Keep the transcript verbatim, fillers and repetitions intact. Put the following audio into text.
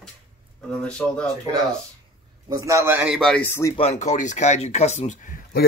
And then they sold out Check it out. twice. Let's not let anybody sleep on Cody's Kaiju Customs. Look at